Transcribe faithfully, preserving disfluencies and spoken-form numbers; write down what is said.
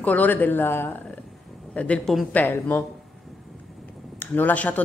Colore della, del pompelmo. L'ho lasciato.